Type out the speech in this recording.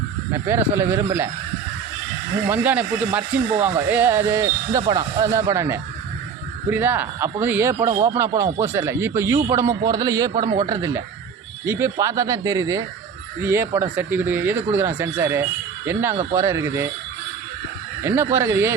நான் பேரை சொல்ல விரும்பலை. மந்தானை போட்டு மர்ச்சின்னு போவாங்க, ஏ அது இந்த படம் அந்த படம்னு, புரியுதா? அப்போ வந்து ஏ படம் ஓப்பனாக போடுவாங்க போஸ்டரில். இப்போ யூ படமும் போகிறதில்ல, ஏ படமும் ஒட்டுறதில்ல. நீ போய் பார்த்தா தான் தெரியுது இது ஏ படம். சர்டிஃபிகேட் எது கொடுக்குறாங்க சென்சாரு? என்ன அங்கே குறை இருக்குது? என்ன குறை இருக்குது? ஏ.